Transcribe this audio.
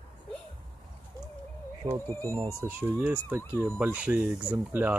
Что тут у нас еще есть такие большие экземпляры?